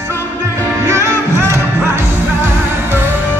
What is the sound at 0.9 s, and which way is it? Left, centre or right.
Music, right.